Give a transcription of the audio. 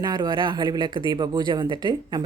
16 வார அகல் விளக்கு தீப பூஜை வந்துட்டு நம்ம.